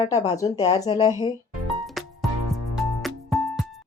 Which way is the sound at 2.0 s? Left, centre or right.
Centre.